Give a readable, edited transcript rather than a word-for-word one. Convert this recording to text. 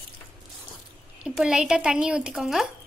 இப்போ லைட்டாக தண்ணி ஊற்றிக்கோங்க.